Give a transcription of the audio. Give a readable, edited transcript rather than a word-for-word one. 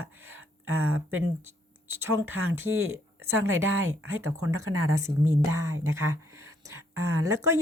เป็น ช่องทางที่สร้างรายได้ให้กับคนลัคนาราศีมีนได้นะคะ แล้วก็